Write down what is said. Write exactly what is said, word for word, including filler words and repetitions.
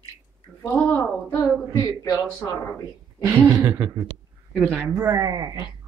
Vau, tää on joku tyyppi, jolla on sarvi. Joku tämmönen brrrr.